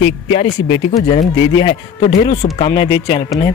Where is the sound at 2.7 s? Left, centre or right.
Centre.